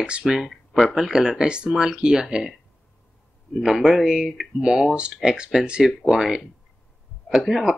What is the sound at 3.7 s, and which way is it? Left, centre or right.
Speech, centre.